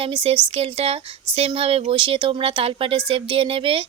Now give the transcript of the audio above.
আমি শেপ স্কেলটা সেমভাবে বসিয়ে তোমরা তালপাটের শেপ দিয়ে নেবে।